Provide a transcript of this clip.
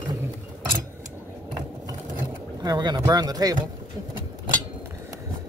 All right, we're gonna burn the table.